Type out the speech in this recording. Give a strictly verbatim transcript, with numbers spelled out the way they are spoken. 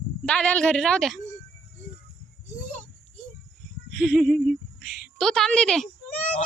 दाद्याला घरी राहू द्या. तू थांब तिथे.